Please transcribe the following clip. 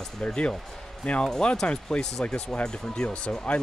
That's the better deal. Now, a lot of times places like this will have different deals. So I